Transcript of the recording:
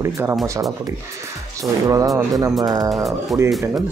பொடி, கரம் மசாலா பொடி. ஸோ இவ்வளோ தான் வந்து நம்ம பொடி ஐட்டங்கள்.